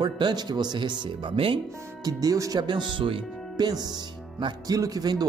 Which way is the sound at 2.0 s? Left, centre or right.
Right.